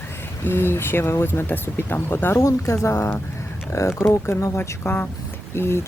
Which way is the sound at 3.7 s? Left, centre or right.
Left.